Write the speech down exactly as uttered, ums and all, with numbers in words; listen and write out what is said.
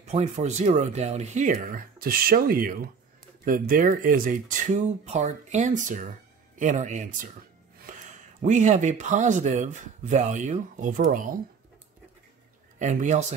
point four zero down here to show you that there is a two-part answer in our answer. We have a positive value overall, and we also